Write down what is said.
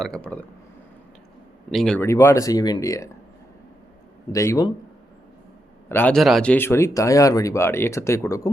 பார்க்கப்படுது. நீங்கள் வழிபாடு செய்ய வேண்டிய தெய்வம் ராஜராஜேஸ்வரி தாயார் வழிபாடு ஏற்றத்தை கொடுக்கும்.